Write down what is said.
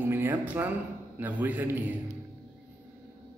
У меня план на выходные.